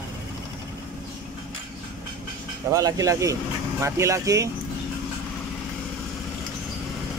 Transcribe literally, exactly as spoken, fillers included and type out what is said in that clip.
Coba lagi lagi, mati lagi.